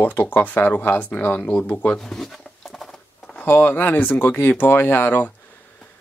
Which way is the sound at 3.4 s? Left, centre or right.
Left.